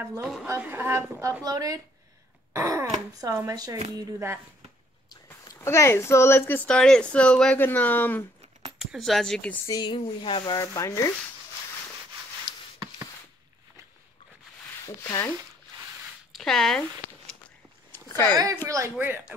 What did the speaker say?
Have uploaded. So make sure you do that. Okay, so let's get started. So we're gonna, so as you can see, we have our binder. Okay. Okay. Sorry if we're like we're.